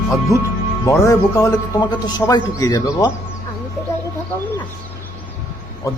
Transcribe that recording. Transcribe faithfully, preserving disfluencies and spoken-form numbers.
অদ্ভুত, বড় হয়ে বোকা হলে তো তোমাকে তো সবাই ঠকিয়ে যাবে বাবা। আমি তো কাউকে ঠকাবো না।